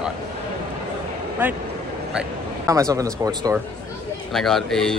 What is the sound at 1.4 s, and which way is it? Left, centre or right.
A man's voice, centre.